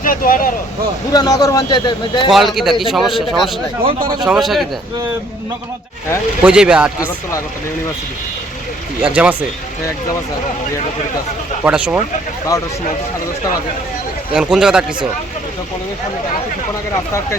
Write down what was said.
পুরা নগর পঞ্চায়েতের মধ্যে। ফল কি দা? কি সমস্যা? সমস্যা কি দা? হ্যাঁ। কই যাইবে? আটকিস? আগরতলা, আগরতলা ইউনিভার্সিটি। এক্সাম আছে? হ্যাঁ, এক্সাম আছে, বিএড পরীক্ষা আছে। কটার সময়? 12টার সময়, তো 10:30 বাজে। এখন কোন জায়গাতে আটকিছো? এটা কলেজের সামনে, তারা কিছুক্ষণ আগে রাস্তা আটকাইছে।